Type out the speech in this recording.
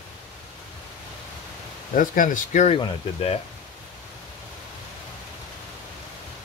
That's kind of scary when I did that.